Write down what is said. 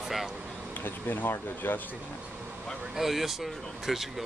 Fouling. Has it been hard to adjust to that? Oh, yes, sir. Because, you know,